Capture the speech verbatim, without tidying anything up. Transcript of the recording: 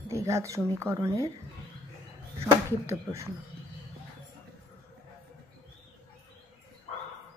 দ্বিঘাত সমীকরণের সংক্ষিপ্ত প্রশ্ন।